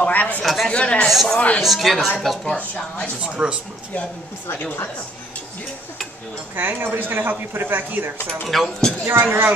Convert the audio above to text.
Absolutely. That's the best part. The skin is the best part. It's crisp. It's like a taco. Okay, nobody's going to help you put it back either, so Nope. You're on your own.